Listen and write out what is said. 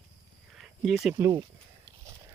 20 ลูก